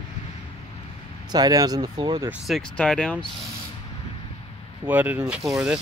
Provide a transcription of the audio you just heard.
Tie downs in the floor. There's 6 tie downs welded in the floor of this.